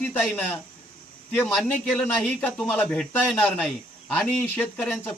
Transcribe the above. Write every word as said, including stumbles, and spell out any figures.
ताईनं ते मान्य केलं नाही का तुम्हाला भेटता येणार नाही आणि शेतकऱ्यांचं.